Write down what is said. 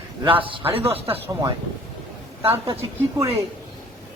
রাত 10:30টার সময় তার কাছে কি করে?